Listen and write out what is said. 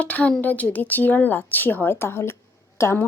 ঠান্ডা যদি চিড়ার লাচ্ছি হয় তাহলে কেমন?